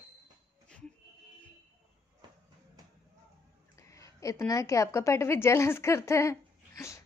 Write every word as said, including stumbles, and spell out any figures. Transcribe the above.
इतना कि आपका पेट भी जेलस करता है।